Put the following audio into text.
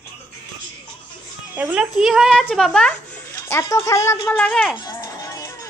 এগুলো কি হয়ে আছে বাবা? এত খেলনা তোমার লাগে?